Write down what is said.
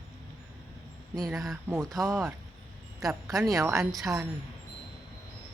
นี่นะคะ หมูทอด กับข้าวเหนียวอัญชัน